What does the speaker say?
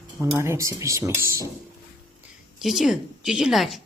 Bunlar hepsi pişmiş. Cücü, cücüler.